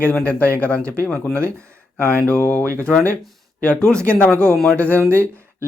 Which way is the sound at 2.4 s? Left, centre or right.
Left.